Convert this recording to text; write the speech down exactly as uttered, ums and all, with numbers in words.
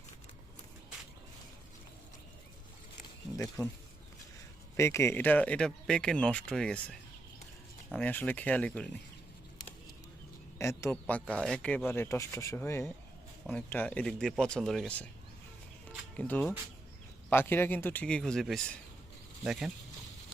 দেখুন পেকে, এটা এটা পেকে নষ্ট হয়ে গেছে, আমি আসলে খেয়ালই করিনি। এত পাকা, একেবারে টসটসে হয়ে অনেকটা এদিক দিয়ে পছন্দ হয়ে গেছে, কিন্তু পাখিরা কিন্তু ঠিকই খুঁজে পেয়েছে। দেখেন।